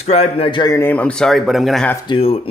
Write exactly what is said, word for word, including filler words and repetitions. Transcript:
Subscribe and I draw your name. I'm sorry, but I'm gonna have to.